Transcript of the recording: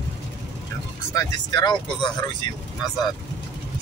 Я тут, кстати, стиралку загрузил назад.